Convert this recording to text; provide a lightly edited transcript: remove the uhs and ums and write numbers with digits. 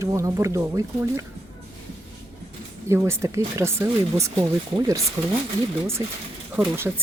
Червоно-бордовий колір. І ось такий красивий бусковий колір, скло і досить хороша.